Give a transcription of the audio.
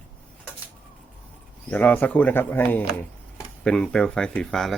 เดี๋ยวรอสักครู่นะครับ ให้ เป็นเปลวไฟสีฟ้าแล้ว